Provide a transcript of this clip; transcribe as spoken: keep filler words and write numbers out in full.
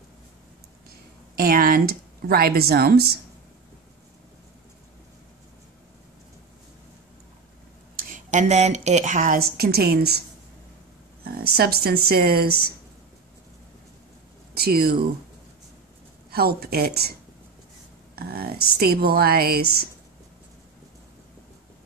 and ribosomes. And then it has contains uh, substances to help it uh, stabilize.